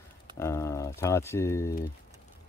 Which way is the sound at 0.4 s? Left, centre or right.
Centre.